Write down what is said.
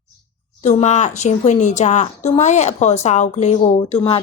သူမရင်ဖွင့်နေကျသူမရဲ့အဖော်စာအုပ်ကလေးကိုသူမ